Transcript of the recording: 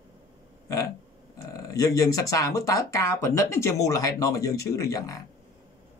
យើងសិក្សាមើល តើការពិនិត្យនឹងជាមូលហេតុនាំឲ្យយើងឈឺឬយ៉ាងណា?